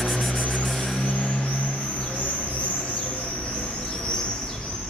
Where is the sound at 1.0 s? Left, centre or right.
Left.